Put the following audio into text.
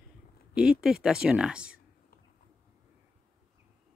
Y te estacionás.